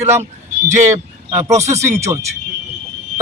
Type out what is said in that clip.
যে প্রসেসিং চলছে।